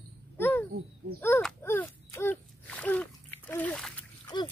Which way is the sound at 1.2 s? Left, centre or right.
Centre.